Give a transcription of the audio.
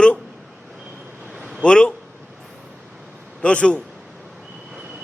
પૂરું? પૂરું તો શું?